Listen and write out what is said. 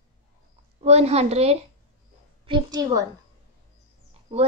151.